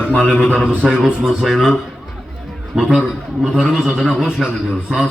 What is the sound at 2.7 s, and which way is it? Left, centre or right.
A man's voice, centre.